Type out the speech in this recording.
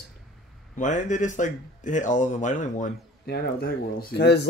Why didn't they just like hit all of them? Why only one? Yeah, I know. What the heck, world? Because.